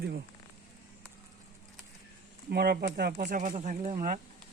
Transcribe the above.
দিব। মরা পাতা, পচা পাতা থাকলে আমরা।